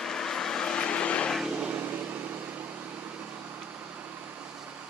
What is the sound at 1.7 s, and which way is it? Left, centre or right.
Microwave oven, right.